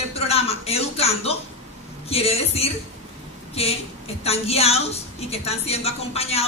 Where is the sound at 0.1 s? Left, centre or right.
Centre.